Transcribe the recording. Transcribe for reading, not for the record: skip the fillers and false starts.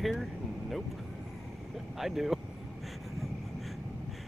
Here? Nope. I do.